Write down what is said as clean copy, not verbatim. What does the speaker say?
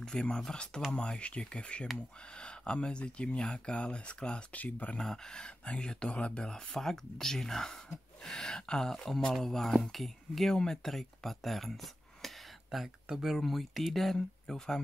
Dvěma vrstvama ještě ke všemu a mezi tím nějaká lesklá stříbrná, takže tohle byla fakt dřina. A omalovánky Geometric Patterns. Tak to byl můj týden, doufám,